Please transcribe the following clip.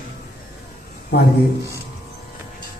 వారికి.